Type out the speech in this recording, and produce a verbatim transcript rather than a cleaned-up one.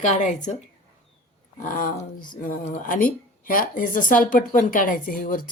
काढायचं आणि ह्या ह्याचं सालपट पण काढायचं हे वरचं.